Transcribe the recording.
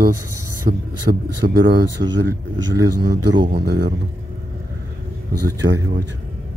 Собираются железную дорогу, наверное, затягивать.